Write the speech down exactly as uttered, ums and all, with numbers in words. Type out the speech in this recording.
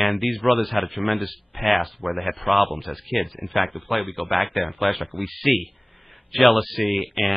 And these brothers had a tremendous past where they had problems as kids. In fact, the play, we go back there and flashback, we see jealousy and.